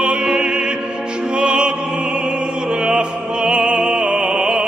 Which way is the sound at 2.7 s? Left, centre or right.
Right.